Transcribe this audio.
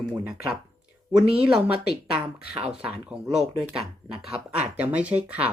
Moon นะครับ วันนี้เรามาติดตามข่าวสารของโลกด้วยกันนะครับ อาจจะไม่ใช่ข่าว